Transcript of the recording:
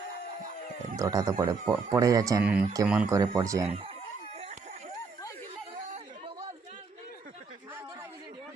দটা তো পড়ে পড়ে যাচ্ছেন, কেমন করে পড়ছেন।